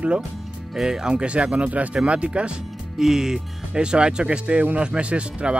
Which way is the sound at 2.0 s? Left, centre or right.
Right.